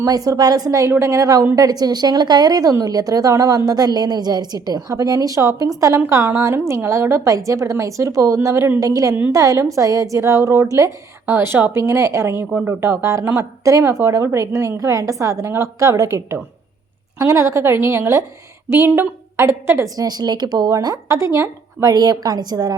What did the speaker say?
മൈസൂർ പാലസിന്റെ അതിലൂടെ ഇങ്ങനെ റൗണ്ട് അടിച്ചു. പക്ഷേ ഞങ്ങൾ കയറിയതൊന്നുമില്ല, എത്രയോ തവണ വന്നതല്ലേ എന്ന് വിചാരിച്ചിട്ട്. അപ്പോൾ ഞാൻ ഈ ഷോപ്പിംഗ് സ്ഥലം കാണാനും നിങ്ങളോട് പരിചയപ്പെടുത്താം. മൈസൂർ പോകുന്നവരുണ്ടെങ്കിൽ എന്തായാലും സയ്യാജിറാവു റോഡിൽ ഷോപ്പിങ്ങിന് ഇറങ്ങിക്കൊണ്ട് കേട്ടോ. കാരണം അത്രയും അഫോർഡബിൾ റേറ്റിന് നിങ്ങൾക്ക് വേണ്ട സാധനങ്ങളൊക്കെ അവിടെ കിട്ടും. അങ്ങനെ അതൊക്കെ കഴിഞ്ഞ് ഞങ്ങൾ വീണ്ടും അടുത്ത ഡെസ്റ്റിനേഷനിലേക്ക് പോവുകയാണ്. അത് ഞാൻ വഴിയെ കാണിച്ചു തരാം.